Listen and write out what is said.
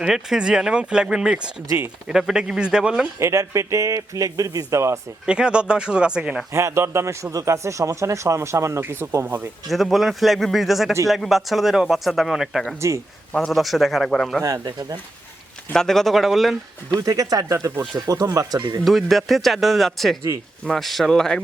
Red Friesian এবং ফ্লেকভির mixed. জি। এটা পেটে কি বীজ দেয় বললেন? এটার পেটে ফ্লেকভির বীজ দেওয়া আছে। এখানে দরদামের সুযোগ আছে কিনা? হ্যাঁ, দরদামের সুযোগ আছে, সমস্যা নেই, সামান্য কিছু কম হবে। যেহেতু বললেন ফ্লেকভি বীজ দিয়েছে, একটা ফ্লেকভি বাচ্চা হলে এটা বাচ্চার দামে অনেক টাকা। জি। মাত্র দর্শক দেখা একবার আমরা। হ্যাঁ, দেখা দেন। দাঁতে কত কটা বললেন? 2 থেকে 4 দাঁতে পড়ছে, প্রথম বাচ্চা দিবে। 2 দাঁত থেকে 4 দাঁতে যাচ্ছে। জি। মাশাআল্লাহ।